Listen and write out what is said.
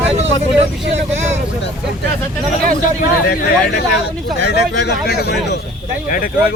ವಿಷಯನೇ ಗೊತ್ತಿರಲ್ಲ ಸರ್ ನಮಗೆ. ಸರ್, 2 ಎಕರೆ, 2 ಎಕರೆ, 2 ಎಕರೆಗೆ 10 ಗಂಟೆಗೆ ಹೋಯ್ತು. 2 ಎಕರೆಗೆ.